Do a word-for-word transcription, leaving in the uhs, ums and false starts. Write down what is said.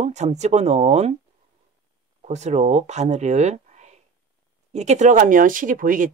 점 찍어 놓은 곳으로 바늘을 이렇게 들어가면 실이 보이겠죠.